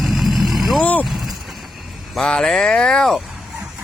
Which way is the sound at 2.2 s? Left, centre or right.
Centre.